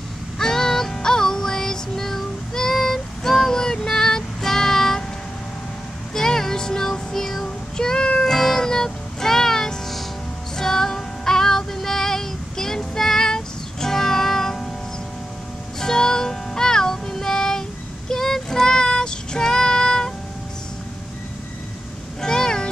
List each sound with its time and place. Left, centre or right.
0.4 s music: centre
6.1 s child singing: centre
8.3 s music: centre
10.5 s female singing: centre
15.8 s music: centre
18.1 s child singing: centre
22.2 s meow: centre